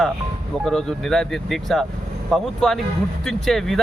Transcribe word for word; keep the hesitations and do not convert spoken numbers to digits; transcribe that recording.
ఒకరోజు నిరాహార దీక్ష ప్రభుత్వానికి గుర్తించే విధంగా.